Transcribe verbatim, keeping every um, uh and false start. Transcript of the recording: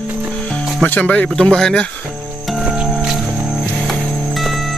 Macam baik pertumbuhan dia.